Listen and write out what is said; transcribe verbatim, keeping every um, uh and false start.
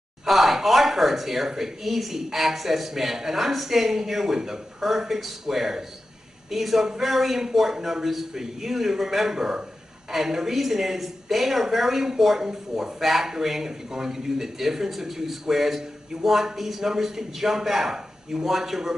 Hi, Art Kurtz here for Easy Access Math, and I'm standing here with the perfect squares. These are very important numbers for you to remember, and the reason is they are very important for factoring. If you're going to do the difference of two squares, you want these numbers to jump out. You want your